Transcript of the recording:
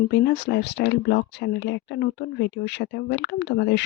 Binas lifestyle blog চ্যানেলে একটা নতুন ভিডিওর সাথে welcome তোমাদের।